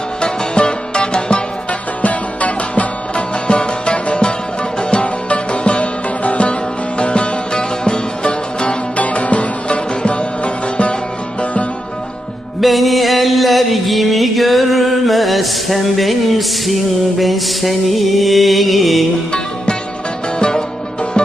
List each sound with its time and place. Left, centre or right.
0.2 s music: left
2.0 s music: left
3.2 s music: left
5.0 s music: left
9.0 s music: left
12.5 s music: centre